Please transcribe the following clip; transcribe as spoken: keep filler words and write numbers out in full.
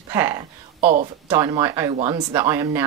Pair of Dynamite oh ones that I am now.